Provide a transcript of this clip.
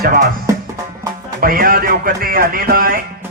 शबास, भैया देवकते आलेला आहे.